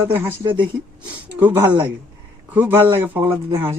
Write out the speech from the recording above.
দাঁতের হাসিটা দেখি, খুব ভাল লাগে, খুব ভাল লাগে ফগলা দাঁতের হাসি।